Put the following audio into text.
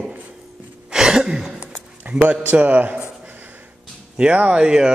But yeah, I